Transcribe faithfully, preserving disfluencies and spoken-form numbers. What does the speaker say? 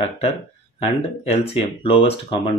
Factor and L C M, lowest common.